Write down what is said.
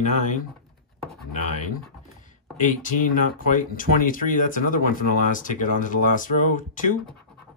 9, 9, 18, not quite, and 23. That's another one from the last ticket onto the last row. 2.